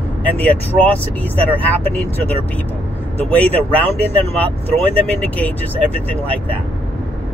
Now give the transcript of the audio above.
And the atrocities that are happening to their people. The way they're rounding them up, throwing them into cages, everything like that.